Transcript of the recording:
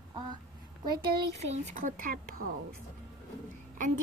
Are wiggly things called tadpoles. And